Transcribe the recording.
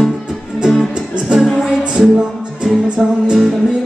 It's been way too long to keep my tongue in the middle.